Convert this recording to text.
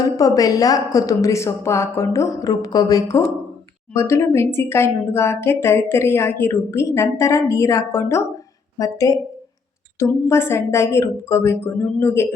ಸ್ವಲ್ಪ ಬೆಲ್ಲ, ಕೊತ್ತಂಬರಿ ಸೊಪ್ಪು ಹಾಕ್ಕೊಂಡು ರುಬ್ಕೋಬೇಕು. ಮೊದಲು ಮೆಣಸಿನ್ಕಾಯಿ ನುಣ್ಣಗಾಕೆ ತರಿತರಿಯಾಗಿ ರುಬ್ಬಿ, ನಂತರ ನೀರು ಹಾಕ್ಕೊಂಡು ಮತ್ತೆ ತುಂಬ ಸಣ್ಣದಾಗಿ ರುಬ್ಕೋಬೇಕು ನುಣ್ಣಗೆ.